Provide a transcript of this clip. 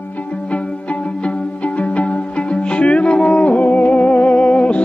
Синмоос.